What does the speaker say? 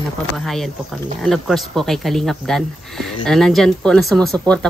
Napabahayan po kami. And of course po kay Kalingap Dan. Nandyan po na sumusuporta.